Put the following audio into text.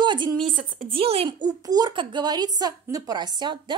Один месяц делаем упор, как говорится, на поросят, да?